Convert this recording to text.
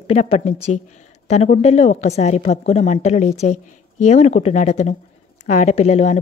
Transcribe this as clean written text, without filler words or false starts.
చెప్పినప్పటి నుంచి తన గుండెల్లో ఒక్కసారి భగ్గున మంటలు లేచాయి. ఏమనుకుంటున్నాడతను? ఆడపిల్లలు.